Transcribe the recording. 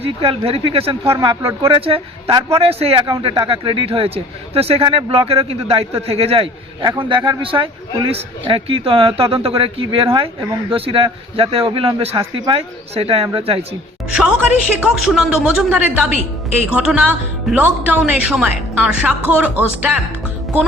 Physical verification form upload করেছে, তারপরে সেই অ্যাকাউন্টে টাকা ক্রেডিট হয়েছে। তো সেখানে ব্লকেরও কিন্তু দায়িত্ব থেকে যায়। এখন দেখার বিষয় পুলিশ কি তদন্ত করে কি বের হয় এবং দোষীরা যাতে অবিলম্বে শাস্তি পায়, সেটাই আমরা চাইছি। সহকারী শিক্ষক সুনন্দ মজুমদারের দাবি, এই ঘটনা লকডাউনের সময়, তাঁর স্বাক্ষর ও স্ট্যাম্প কোনো